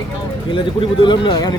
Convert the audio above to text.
গেলে যে কুড়ি দিলাম না।